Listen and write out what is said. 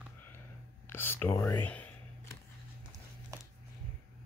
Story.